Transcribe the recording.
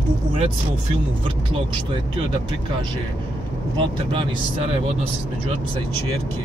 Recimo u filmu Vrtlog, što je htio da prikaže u Valter brani Sarajevo odnos između oca i ćerke.